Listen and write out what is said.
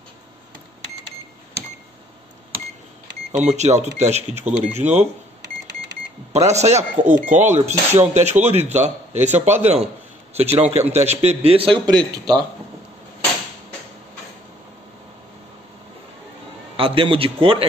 Vamos tirar outro teste aqui de colorido de novo. Pra sair o color, precisa tirar um teste colorido, tá? Esse é o padrão. Se eu tirar um teste PB, sai o preto, tá? A demo de cor é